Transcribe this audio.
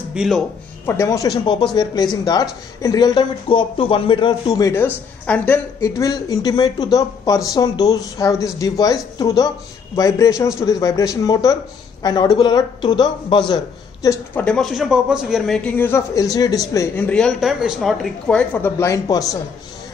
Below. For demonstration purpose we are placing that. In real time it go up to 1 meter or 2 meters, and then it will intimate to the person those have this device through the vibrations to this vibration motor and audible alert through the buzzer. Just for demonstration purpose we are making use of LCD display. In real time it's not required for the blind person.